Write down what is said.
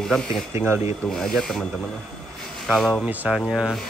Gram tinggal dihitung aja teman-teman. Kalau misalnya